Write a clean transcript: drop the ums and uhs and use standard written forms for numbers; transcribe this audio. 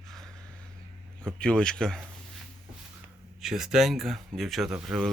Коптілочка чистенька, дівчата привели.